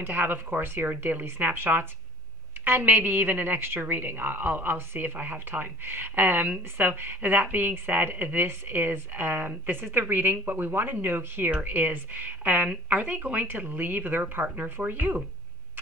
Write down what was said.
To have, of course, your daily snapshots and maybe even an extra reading. I'll see if I have time. So that being said, this is the reading. What we want to know here is, are they going to leave their partner for you?